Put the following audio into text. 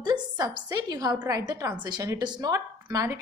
This subset you have to write the transition. It is not mandatory.